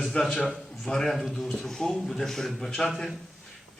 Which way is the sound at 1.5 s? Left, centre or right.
Centre.